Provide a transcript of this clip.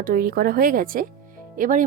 তৈরি করা হয়ে গেছে। এবার এই